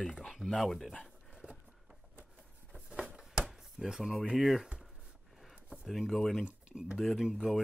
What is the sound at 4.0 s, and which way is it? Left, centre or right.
Speech, centre.